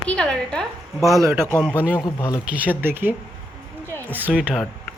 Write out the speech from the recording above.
কি কালার এটা? ভালো, এটা কোম্পানিও খুব ভালো। কিসের দেখি? Sweet heart.